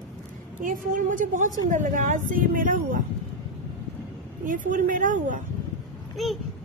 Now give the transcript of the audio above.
ये फूल मुझे बहुत सुंदर लगा, आज से ये मेरा हुआ, ये फूल मेरा हुआ। नहीं।